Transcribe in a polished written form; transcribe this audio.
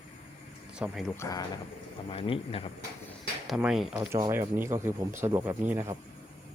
ซ่อมให้ลูกค้านะครับ ประมาณนี้นะครับ ทำไมเอาจอไว้แบบนี้ก็คือผมสะดวกแบบนี้นะครับ